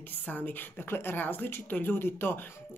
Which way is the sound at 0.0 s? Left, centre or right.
Left.